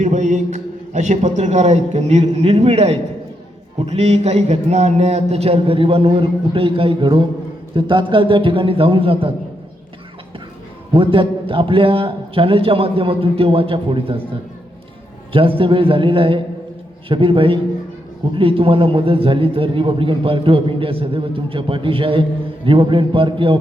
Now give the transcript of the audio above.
भाई एक असे पत्रकार आहेत की निर्भीड आहेत. कुठलीही काही घटना, अन्याय, अत्याचार गरिबांवर कुठेही काही घडो, ते तात्काळ त्या ठिकाणी धावून जातात व त्या आपल्या चॅनलच्या माध्यमातून ते वाचा फोडीत असतात. जास्त वेळ झालेला आहे. शबीरभाई, कुठलीही तुम्हाला मदत झाली तर Republican party of India सदैव तुमच्या पाठीशी आहे. Republican party of.